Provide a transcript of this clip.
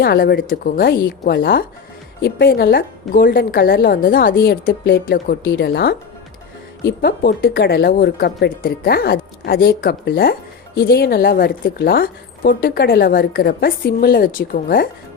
அளவெடுத்துக்கோங்க ஈக்குவலாக. இப்போ நல்லா கோல்டன் கலரில் வந்ததும் அதையும் எடுத்து பிளேட்டில் கொட்டிடலாம். இப்போ பொட்டுக்கடலை ஒரு கப் எடுத்திருக்கேன். அதே கப்பில் இதையும் நல்லா வறுத்துக்கலாம். பொட்டுக்கடலை வறுக்கிறப்ப சிம்மில் வச்சுக்கோங்க.